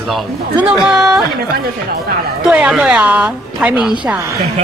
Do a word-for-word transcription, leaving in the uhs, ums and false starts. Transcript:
知道。真的吗？那你们三个谁老大？老二？对啊，对啊，排名一下。